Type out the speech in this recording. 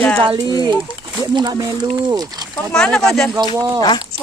Bali. Dia mau nggak melu. Mau kemana kau, Jan? Gowo.